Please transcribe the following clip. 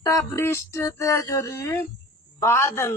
একটা বৃষ্টিতে যদি বাদ।